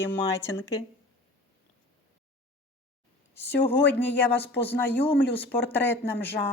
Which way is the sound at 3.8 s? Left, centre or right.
Left.